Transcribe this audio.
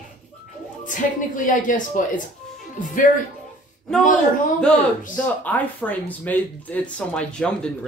Technically, I guess, but it's very... No, the iframes made it so my jump didn't.